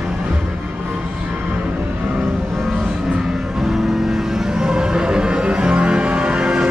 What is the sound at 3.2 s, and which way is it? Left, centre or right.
Music, centre.